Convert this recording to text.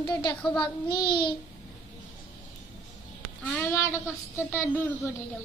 তো দেখো ভাগ্নি, আমার কষ্টটা দূর করে দেবো।